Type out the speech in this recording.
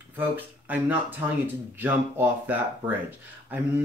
Folks, I'm not telling you to jump off that bridge. I'm